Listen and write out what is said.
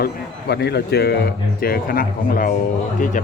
วันนี้เราเจอคณะของเราที่จะ